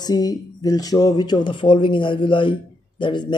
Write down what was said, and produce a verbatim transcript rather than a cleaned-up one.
Will show which of the following in alveoli, that is.